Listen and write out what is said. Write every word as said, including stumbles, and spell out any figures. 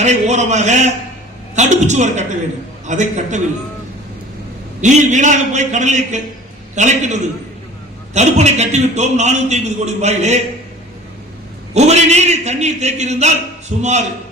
கரை ஓரமாக தடுப்புச் சுவர் கட்ட வேண்டும். அதை கட்டவில்லை. நீர் வீணாக போய் கடலை க- கலக்கின்றது. தடுப்பணை கட்டிவிட்டோம் நானூத்தி ஐம்பது கோடி ரூபாயிலே. உபரி நீரை தண்ணீர் தேக்கியிருந்தால் சுமார்.